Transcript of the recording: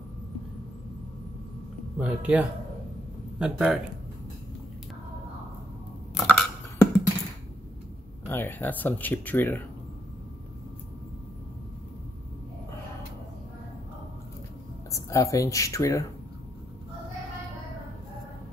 But yeah, not bad. Alright, that's some cheap tweeter. It's half inch tweeter.